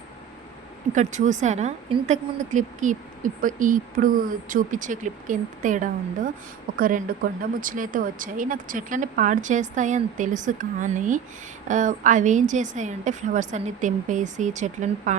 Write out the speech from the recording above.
ఇక్కడ చూసారా, ఇంతకుముందు క్లిప్కి ఇప్పుడు చూపించే క్లిప్కి ఎంత తేడా ఉందో. ఒక 2 కొండ ముచ్చులైతే వచ్చాయి. నాకు చెట్లని పాడు చేస్తాయి అని తెలుసు, కానీ అవేం చేశాయంటే ఫ్లవర్స్ అన్నీ తెంపేసి చెట్లను పాడు.